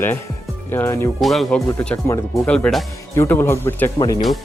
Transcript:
ನೀವು ಗೂಗಲ್ ಹೋಗ್ಬಿಟ್ಟು ಚೆಕ್ ಮಾಡಿದ್ದು, ಗೂಗಲ್ ಬೇಡ, ಯೂಟ್ಯೂಬಲ್ಲಿ ಹೋಗ್ಬಿಟ್ಟು ಚೆಕ್ ಮಾಡಿ ನೀವು.